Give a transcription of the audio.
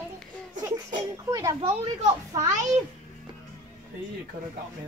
16 quid, I've only got 5. You could have got me.